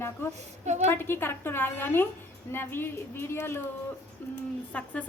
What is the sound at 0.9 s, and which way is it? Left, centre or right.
A woman's voice, left.